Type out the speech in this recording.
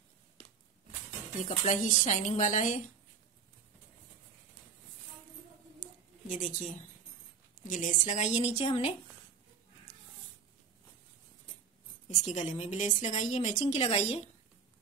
ये कपड़ा ही शाइनिंग वाला है। ये देखिए, ये लेस लगाई है नीचे हमने, इसके गले में भी लेस लगाई है, मैचिंग की लगाई है।